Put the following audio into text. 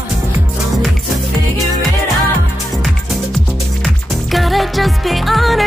Don't need to figure it out. Gotta just be honest.